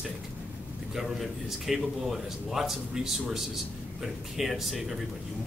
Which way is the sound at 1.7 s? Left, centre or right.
Centre.